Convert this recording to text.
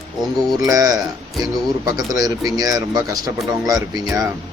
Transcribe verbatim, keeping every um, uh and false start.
உங்கள் ஊரில் எங்கள் ஊர் பக்கத்தில் இருப்பீங்க, ரொம்ப கஷ்டப்பட்டவங்களா இருப்பீங்க.